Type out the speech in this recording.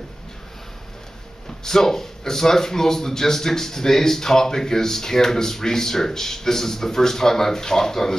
So, aside from those logistics, today's topic is cannabis research. This is the first time I've talked on this.